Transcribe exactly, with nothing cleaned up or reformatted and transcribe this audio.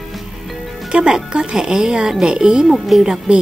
Các bạn có thể để ý một điều đặc biệt.